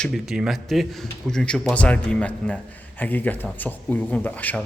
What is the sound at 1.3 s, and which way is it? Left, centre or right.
Speech, centre.